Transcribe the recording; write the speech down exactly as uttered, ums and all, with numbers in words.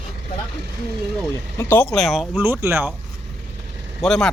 สลักอยู่ยังโง่อยู่ มันตกแล้วมันรุดแล้ว บ่ได้มัด.